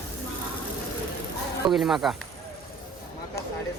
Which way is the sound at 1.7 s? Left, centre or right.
Centre.